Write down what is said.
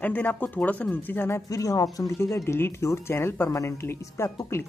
And then आपको थोड़ा सा नीचे जाना है, फिर यहाँ ऑप्शन दिखेगा delete your channel permanently, इस पर आपको क्लिक।